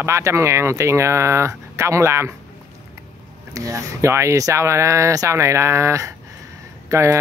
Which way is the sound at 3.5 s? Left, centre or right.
Right.